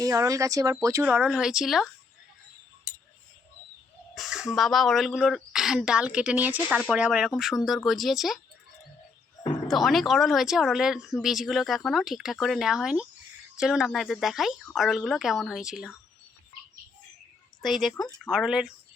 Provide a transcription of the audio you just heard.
এই অরল গাছে এবার প্রচুর অরল হয়েছিল। বাবা অরলগুলোর ডাল কেটে নিয়েছে, তারপরে আবার এরকম সুন্দর গজিয়েছে। তো অনেক অরল হয়েছে, অরলের বীজগুলোকে এখনও ঠিকঠাক করে নেওয়া হয়নি। চলুন আপনাদের দেখাই অরলগুলো কেমন হয়েছিল। তো এই দেখুন অরলের।